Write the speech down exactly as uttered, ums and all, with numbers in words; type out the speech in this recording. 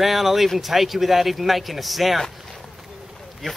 Round, I'll even take you without even making a sound. You're